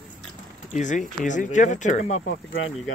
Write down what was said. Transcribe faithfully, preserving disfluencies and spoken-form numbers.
Easy, easy. Give it to her. Pick them up off the ground. You got.